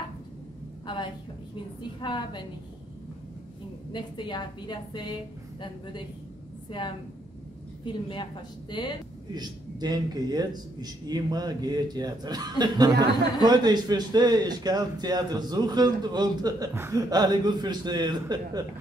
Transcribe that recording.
Aber ich bin sicher, wenn ich im nächsten Jahr wiedersehe, dann würde ich sehr viel mehr verstehen. Ich denke jetzt, ich immer gehe Theater. Ja. Heute ich verstehe, ich kann Theater suchen und alle gut verstehen. Ja.